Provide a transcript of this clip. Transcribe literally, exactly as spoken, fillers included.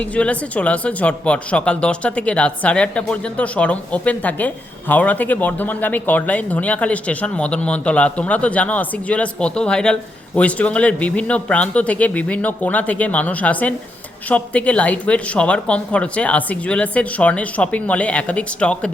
জুয়েলার্সে চলে আসো ঝটপট। সকাল দশটা থেকে রাত সাড়ে আটটা পর্যন্ত শোরুম ওপেন থাকে। হাওড়া থেকে বর্ধমানগামী কর্ডলাইন, ধনিয়াখালী স্টেশন, মদনমোহনতলা। তোমরা তো জানো আশিক জুয়েলার্স কত ভাইরাল। ওয়েস্টবেঙ্গলের বিভিন্ন প্রান্ত থেকে, বিভিন্ন কোণা থেকে মানুষ আসেন। সব থেকে লাইট ওয়েট, সবার কম খরচে আশিক জুয়েলার্সের স্বর্ণের শপিং মলে একাধিক স্টক।